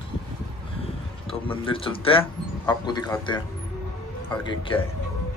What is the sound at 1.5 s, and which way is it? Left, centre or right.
Speech, centre.